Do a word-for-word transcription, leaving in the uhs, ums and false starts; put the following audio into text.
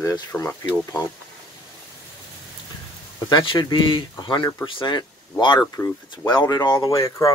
This for my fuel pump. But that should be a hundred percent waterproof. It's welded all the way across.